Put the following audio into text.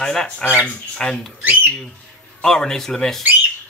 That, and if you are an Islamist,